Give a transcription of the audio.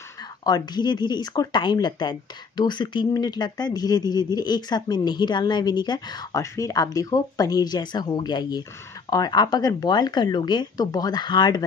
और धीरे धीरे इसको टाइम लगता है, 2 से 3 मिनट लगता है। धीरे धीरे धीरे, एक साथ में नहीं डालना है विनेगर। और फिर आप देखो पनीर जैसा हो गया ये। और आप अगर बॉयल कर लोगे तो बहुत हार्ड।